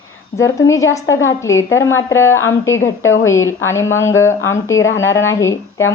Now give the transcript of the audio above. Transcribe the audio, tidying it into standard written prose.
जर तुम्ही जास्त घातली तर मात्र आमटी घट्ट होईल आणि मग आमटी राहणार नाही.